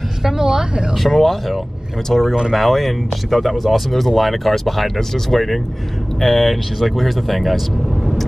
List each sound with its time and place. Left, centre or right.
0.2 s a woman's voice: centre
0.9 s speech: centre